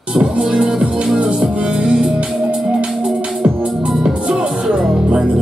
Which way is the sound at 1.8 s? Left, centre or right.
Right.